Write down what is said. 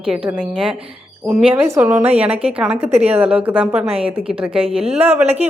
கேட்டிருந்தீங்க. உண்மையாகவே சொல்லணுன்னா எனக்கே கணக்கு தெரியாத அளவுக்கு தான்ப்பா நான் ஏற்றிக்கிட்டு இருக்கேன். எல்லா விளக்கையும்.